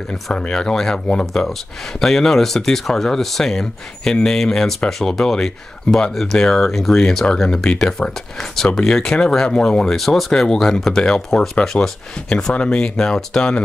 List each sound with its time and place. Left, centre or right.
0.1 s speech: centre
1.2 s speech: centre
8.4 s speech: centre
12.5 s speech: left
12.9 s speech: centre